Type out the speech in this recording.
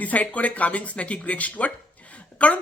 Decide করে Cummins নাকি Greg Stewart? কারণ